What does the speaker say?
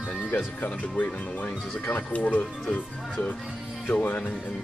And you guys have kind of been waiting in the wings. Is it kind of cool to fill in and